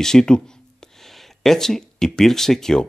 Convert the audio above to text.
του, έτσι υπήρξε και ο